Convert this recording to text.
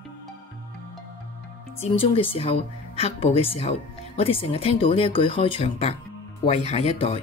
佔中嘅時候，黑暴嘅時候，我哋成日聽到呢一句開場白，為下一代。